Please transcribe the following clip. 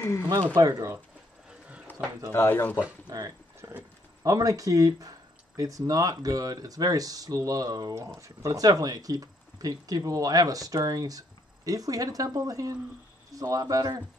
Am I on the player draw? Somebody tell me. You're on the play. All right. Sorry. I'm going to keep. It's not good. It's very slow, but it's definitely a keepable. I have a Stirrings. If we hit a Temple of the Hand, it's a lot better.